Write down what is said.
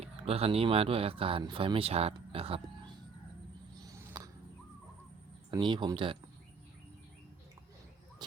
รถคันนี้มาด้วยอาการไฟไม่ชาร์จนะครับ อันนี้ผมจะ